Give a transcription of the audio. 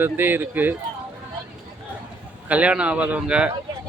இருந்தே இருக்குது. கல்யாணம் ஆகாதவங்க.